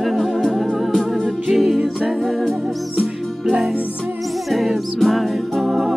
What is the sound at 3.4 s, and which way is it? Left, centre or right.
Music, centre.